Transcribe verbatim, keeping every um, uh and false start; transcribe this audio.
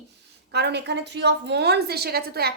কারণ এখানে three of wands এসে গেছে, তো।